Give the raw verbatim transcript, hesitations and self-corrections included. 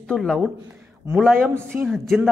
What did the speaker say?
लावून मुलायम सिंह जिंदा.